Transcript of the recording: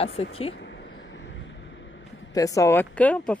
Aqui. O pessoal acampa,